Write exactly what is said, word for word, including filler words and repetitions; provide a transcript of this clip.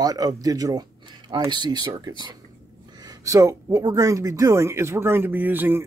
Of digital I C circuits. So what we're going to be doing is we're going to be using